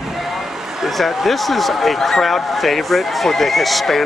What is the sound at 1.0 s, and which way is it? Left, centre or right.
Speech, centre.